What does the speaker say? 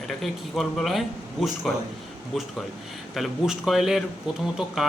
এটাকে কী কয়েল বলা হয়? Boost coil. Boost coil. তাহলে বুস্ট কয়েলের প্রথমত কাজ।